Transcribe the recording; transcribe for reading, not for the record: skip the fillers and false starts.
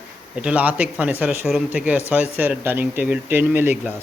এটা হলো আতিক ফার্নিচারের শোরুম থেকে 6 chair dining table 10 milli glass.